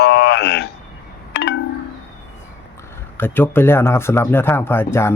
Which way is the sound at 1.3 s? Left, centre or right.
Left.